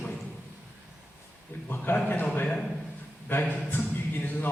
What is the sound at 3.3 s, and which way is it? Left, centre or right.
A man's voice, left.